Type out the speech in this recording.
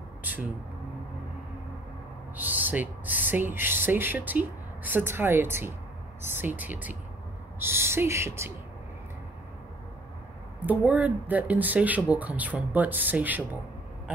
to satiety. The word that insatiable comes from, but satiable.